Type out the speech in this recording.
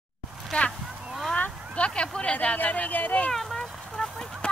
Ką? O, Duok kepurę dedame. Gerai, gerai. Ne, man labai.